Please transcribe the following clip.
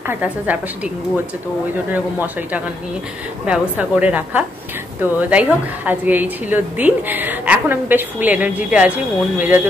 আর তাছাড়া চারপাশে ডেঙ্গু হচ্ছে, তো ওই জন্য এরকম মশারি টাঙান নিয়ে ব্যবস্থা করে রাখা। তো যাই হোক, আজকে এই ছিল দিন। এখন আমি বেশ ফুল এনার্জিতে আছি, মন মেজাজও।